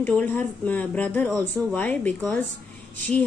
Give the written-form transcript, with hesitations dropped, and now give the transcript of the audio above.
Told her brother also. Why? Because she